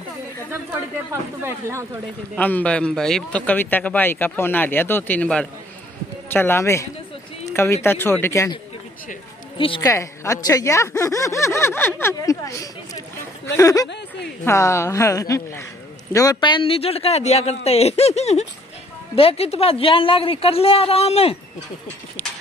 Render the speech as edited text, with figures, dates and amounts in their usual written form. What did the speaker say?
जब थोड़ी देर फालतू बैठ ला थोड़े से देर। अम्बे अम्बे, अब तो कविता का भाई का फोन आ लिया 2-3 बार। चला वे कविता छोड़ के। किसका है? अच्छा या हाँ, जो पेन नहीं झड़का दिया करते। देख कितना जान लग रही, कर ले आराम।